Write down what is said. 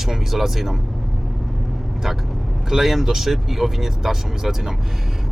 Izolacyjną. Tak. Klejem do szyb i owinięty taśmą izolacyjną.